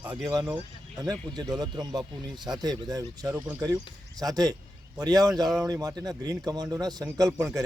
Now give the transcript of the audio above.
આગેવાનો અને પૂજ્ય દૌલતરામ બાપુની સાથે બધાએ વૃક્ષારોપણ કર્યું. સાથે પર્યાવરણ જાળવણી માટેના ગ્રીન કમાન્ડોના સંકલ્પ પણ કર્યા.